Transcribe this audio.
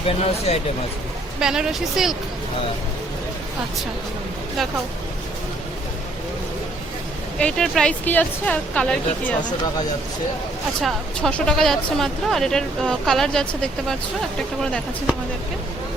Banarasi item আছে। Banarasi silk. হ্যাঁ। আচ্ছা, দেখাও। এইটার প্রাইস কি যাচ্ছে আর কালার কি কি যাবে? 600 টাকা যাচ্ছে। আচ্ছা, 600 টাকা যাচ্ছে মাত্র। আর এটার কালার যাচ্ছে দেখতে পাচ্ছ, একটা একটা করে দেখাচ্ছি তোমাদেরকে।